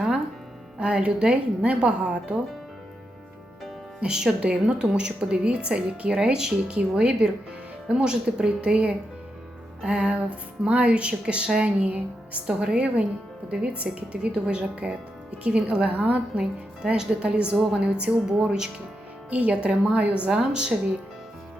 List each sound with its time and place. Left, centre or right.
0.8 s speech: right
4.0 s speech: centre; by 12.5 s right
12.5 s speech: centre
15.9 s a woman's voice: right
16.4 s speech: centre
19.3 s speech: right